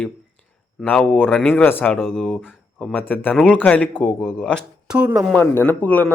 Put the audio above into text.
ನಾವು running race ಆಡೋದು ಮತ್ತು ದನಗಳು ಕಾಯ್ಲಿಕ್ಕೆ ಹೋಗೋದು, ಅಷ್ಟು ನಮ್ಮ ನೆನಪುಗಳನ್ನು.